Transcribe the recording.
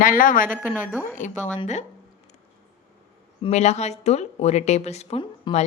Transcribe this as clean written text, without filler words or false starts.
நல்லா வதக்குனதும் இப்போ வந்து மிளகாய்த்தூள் 1 டேபிள் ஸ்பூன்,